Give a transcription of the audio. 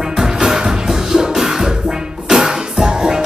(no speech)